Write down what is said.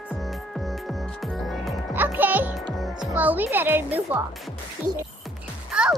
Okay, well, we better move on. Oh.